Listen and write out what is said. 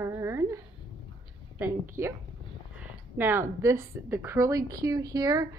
Turn. Thank you. Now this, the curlicue here,